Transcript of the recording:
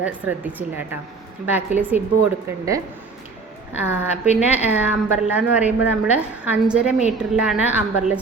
ശ്രദ്ധിച്ചില്ല കേട്ടോ. ബാക്കിൽ സിബ് കൊടുക്കുന്നുണ്ട്. പിന്നെ അമ്പർല എന്ന് പറയുമ്പോൾ നമ്മൾ 5.5 മീറ്ററിലാണ് അമ്പർല.